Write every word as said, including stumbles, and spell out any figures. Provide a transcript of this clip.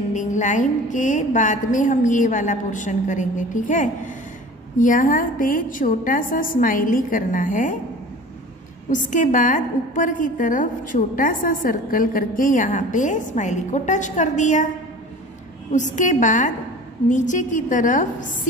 Ending line के बाद में हम ये वाला पोर्शन करेंगे, ठीक है। यहाँ पे छोटा सा स्माइली करना है, उसके बाद ऊपर की तरफ छोटा सा सर्कल करके यहाँ पे स्माइली को टच कर दिया। उसके बाद नीचे की तरफ।